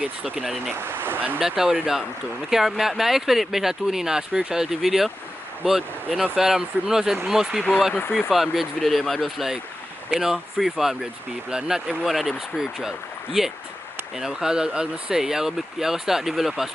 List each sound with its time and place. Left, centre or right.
0.0 s speech: right
0.4 s speech: centre
0.7 s speech: right
1.6 s speech: centre
6.3 s speech: centre